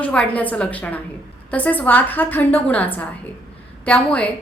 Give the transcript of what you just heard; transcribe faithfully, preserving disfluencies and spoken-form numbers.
वाढल्याचं लक्षण आहे. तसेच वात हा थंड गुणाचा आहे, त्यामुळे.